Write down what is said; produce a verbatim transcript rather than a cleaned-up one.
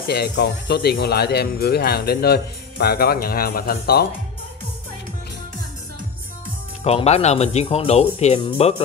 Thì còn số tiền còn lại thì em gửi hàng đến nơi và các bác nhận hàng và thanh toán. Còn bác nào mình chuyển khoản đủ thì em bớt.